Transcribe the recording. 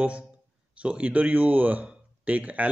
So either you take L.